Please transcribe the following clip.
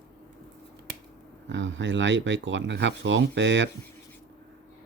ไฮไลท์ไปก่อนนะครับ28